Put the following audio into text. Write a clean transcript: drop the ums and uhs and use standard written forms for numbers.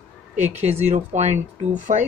एक है 0.25।